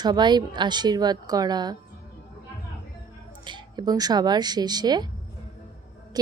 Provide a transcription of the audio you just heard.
সবাই আশীর্বাদ করা এবং সবার শেষে।